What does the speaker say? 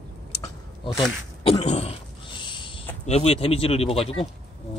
어떤 외부의 데미지를 입어가지고.